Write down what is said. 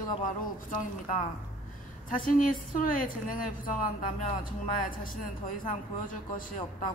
이유가 바로 부정입니다. 자신이 스스로의 재능을 부정한다면 정말 자신은 더 이상 보여줄 것이 없다고.